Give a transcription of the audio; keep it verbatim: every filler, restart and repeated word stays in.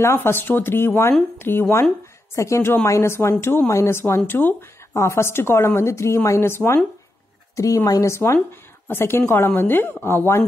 First row three one three one, second row minus one two minus one two, first column வந்து three minus one three minus one, second column வந்து one.